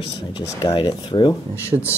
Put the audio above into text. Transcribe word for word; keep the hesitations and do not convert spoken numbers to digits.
I just guide it through. It should